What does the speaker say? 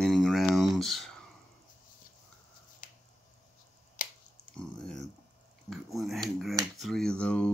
Remaining rounds. Went ahead and grabbed 3 of those.